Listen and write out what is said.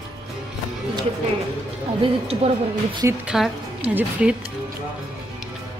অভিজিৎ একটু পরে পরে ফ্রিত খায়, এই যে ফ্রিত।